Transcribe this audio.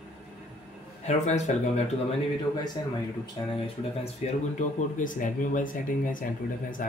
Hello friends, welcome back to the many video guys and my YouTube channel guys. Today friends, we are going to talk about guys Redmi mobile setting guys, and today friends I